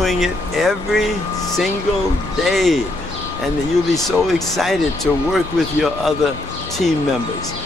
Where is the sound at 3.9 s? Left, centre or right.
Centre.